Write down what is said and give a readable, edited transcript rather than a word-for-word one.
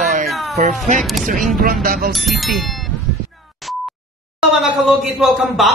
Perfect, Mr. Ingrown, Davao City. Hello mga kalugit, welcome back.